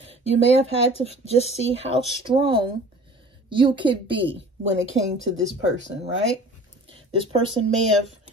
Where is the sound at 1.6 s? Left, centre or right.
Right.